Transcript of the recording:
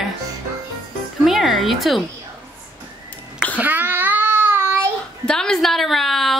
Come here, you too. Hi. Dom is not around.